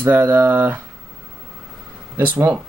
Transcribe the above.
That this won't